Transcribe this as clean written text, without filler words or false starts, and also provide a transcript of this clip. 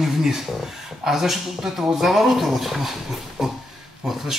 Вниз. А за счет вот этого вот заворота, вот, за